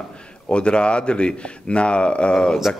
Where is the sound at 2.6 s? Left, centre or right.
Centre.